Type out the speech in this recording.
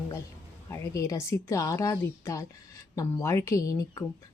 அழகை ரசித்து ஆராதித்தால் நம் வாழ்க்கை இனிக்கும்.